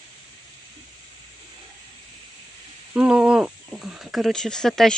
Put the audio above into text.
Ну, коротше, все те,